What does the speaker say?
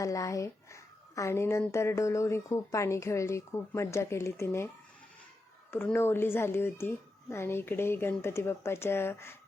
झाला आहे. आणि नंतर डोलोनी खूप पाणी खेळली, खूप मज्जा केली तिने, पूर्ण ओली झाली होती. आणि इकडेही गणपती बाप्पाच्या.